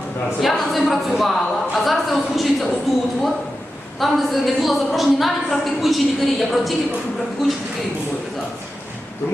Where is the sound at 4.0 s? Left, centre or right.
Centre.